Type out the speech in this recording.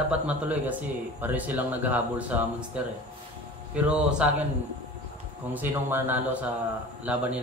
Dapat matuloy kasi pareho silang naghahabol sa Monster eh. Pero sa akin, kung sinong manalo sa laban nila.